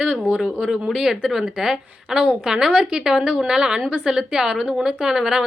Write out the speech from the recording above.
ஒரு ஒரு முடியை எடுத்துகிட்டு வந்துட்ட. ஆனால் உன் கணவர்கிட்ட வந்து உன்னால் அன்பு செலுத்தி அவர் வந்து உனக்கானவராக.